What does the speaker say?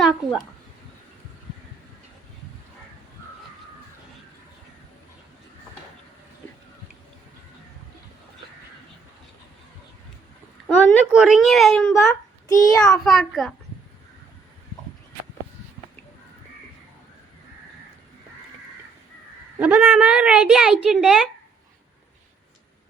ആക്കുക. ഒന്ന് കുറുങ്ങി വരുമ്പോൾ തീ ഓഫാക്കുക. അപ്പോൾ നമ്മൾ റെഡി ആയിട്ടുണ്ട്.